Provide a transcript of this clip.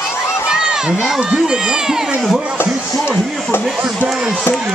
And that'll do it. One quarter in the books. Your score here from Nixon Family Stadium.